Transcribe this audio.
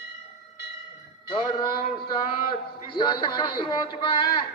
Third round start. तीसरा चक्कर शुरू हो चुका है।